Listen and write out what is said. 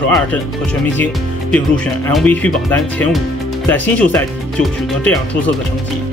二阵和全明星，并入选 MVP 榜单前5。在新秀赛季就取得这样出色的成绩。